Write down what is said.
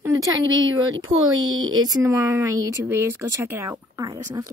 And the tiny baby roly poly. It's in one of my YouTube videos. Go check it out. Alright, that's enough.